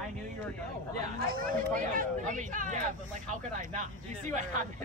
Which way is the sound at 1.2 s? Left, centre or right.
Right.